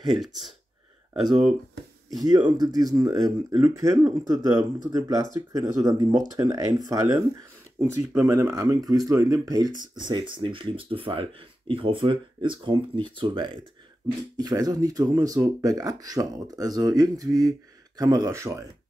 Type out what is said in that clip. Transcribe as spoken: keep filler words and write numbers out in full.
Pelz. Also hier unter diesen ähm, Lücken, unter der, unter dem Plastik können also dann die Motten einfallen und sich bei meinem armen Grizzlor in den Pelz setzen im schlimmsten Fall. Ich hoffe, es kommt nicht so weit. Und ich weiß auch nicht, warum er so bergab schaut. Also irgendwie kamerascheu.